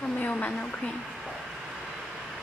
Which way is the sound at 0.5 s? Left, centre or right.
Centre.